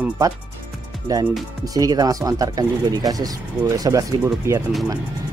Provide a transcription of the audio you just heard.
4, dan di sini kita langsung antarkan juga, dikasih Rp11.000 teman-teman.